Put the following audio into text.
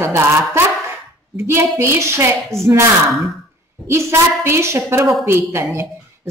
Zadatak gdje piše znam. I sad piše prvo pitanje.